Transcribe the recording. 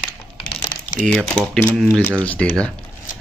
ये आपको optimum results देगा।